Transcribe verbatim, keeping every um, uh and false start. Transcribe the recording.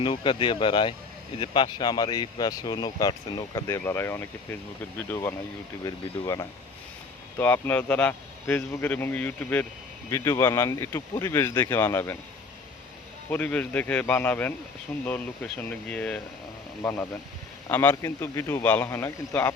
নৌকা দিয়ে বেড়ায়। এই যে পাশে আমার এই পাশেও নৌকা আসছে, নৌকা দিয়ে বেড়ায়। অনেকে ফেসবুকের ভিডিও বানায়, ইউটিউবের ভিডিও বানায়। তো আপনারা যারা ফেসবুকের এবং ইউটিউবের ভিডিও বানান, একটু পরিবেশ দেখে বানাবেন, পরিবেশ দেখে বানাবেন, সুন্দর লোকেশনে গিয়ে বানাবেন। আমার কিন্তু ভিডিও ভালো হয় না, কিন্তু।